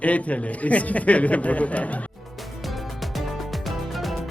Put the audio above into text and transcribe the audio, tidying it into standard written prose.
ETL, eski TL bu.